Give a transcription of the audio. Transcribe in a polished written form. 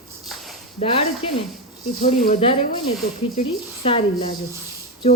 દાળ છે ને એ થોડી વધારે હોય ને તો ખીચડી સારી લાગે. જો.